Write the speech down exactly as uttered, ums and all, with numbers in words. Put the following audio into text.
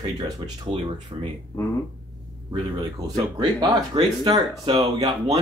Trade dress, which totally works for me. Mm-hmm. Really, really cool. So great box, great start. So we got one.